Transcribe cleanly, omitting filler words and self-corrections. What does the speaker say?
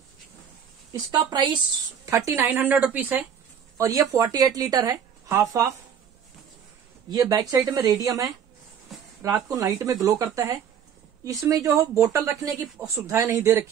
इसका price 3900 rupees है और ये 48 लीटर है, हाफ हाफ। ये बैक साइड में रेडियम है, रात को नाइट में ग्लो करता है। इसमें जो है बोतल रखने की सुविधाएं नहीं दे रखी।